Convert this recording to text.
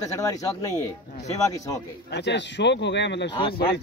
सड़वारी शौक नहीं है, सेवा की शौक है। अच्छा, शौक हो गया, मतलब शौक बड़ी।